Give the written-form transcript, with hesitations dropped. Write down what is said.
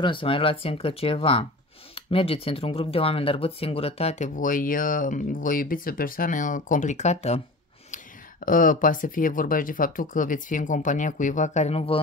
Să mai luați încă ceva. Mergeți într-un grup de oameni, dar văd singurătate, voi iubiți o persoană complicată. Poate să fie vorba și de faptul că veți fi în compania cuiva care nu vă